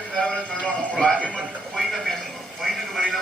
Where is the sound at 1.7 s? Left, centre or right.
Centre.